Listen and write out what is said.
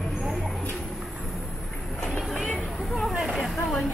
ここも入ってやった方がいい。